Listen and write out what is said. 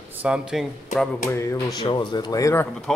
Something, probably you will show us that later.